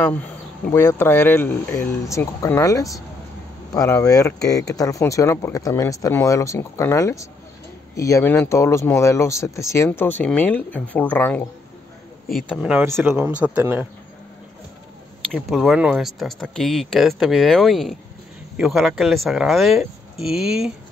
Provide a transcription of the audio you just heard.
Voy a traer el 5 canales para ver qué tal funciona, porque también está el modelo 5 canales. Y ya vienen todos los modelos 700 y 1000 en full rango. Y también a ver si los vamos a tener. Y pues bueno, hasta aquí queda este video y ojalá que les agrade. Y